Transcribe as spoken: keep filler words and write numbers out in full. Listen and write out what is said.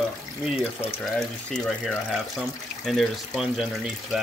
Media filter, as you see right here, I have some, and there's a sponge underneath that.